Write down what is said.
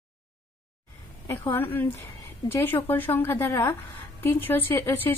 এখন যে সকল সংখ্যা দ্বারা 346।